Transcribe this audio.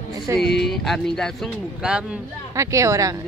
Sí, amigas son buscamos. ¿A qué hora?